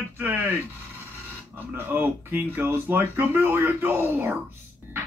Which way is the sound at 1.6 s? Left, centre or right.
Right.